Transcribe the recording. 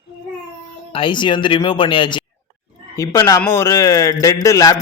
IC வந்து remove பண்ணியாச்சு. இப்போ நாம் ஒரு டெட்டு.